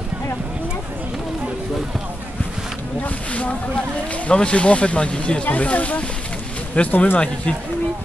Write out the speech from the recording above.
Non mais c'est bon en fait, Marikiki, laisse tomber. Laisse tomber, Marikiki.